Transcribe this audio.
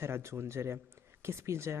Raggiungere, che spinge.